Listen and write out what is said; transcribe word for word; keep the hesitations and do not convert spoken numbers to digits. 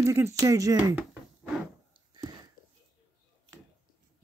Against J J.